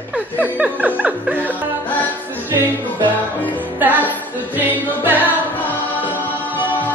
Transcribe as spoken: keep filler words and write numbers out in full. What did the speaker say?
That's the jingle bell. That's the jingle bell.